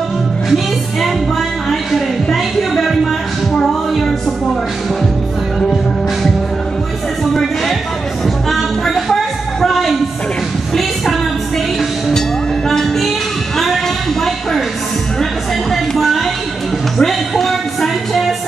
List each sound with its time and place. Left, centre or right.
1.7 s a sound: centre
8.5 s music: centre
12.6 s music: centre
15.7 s music: centre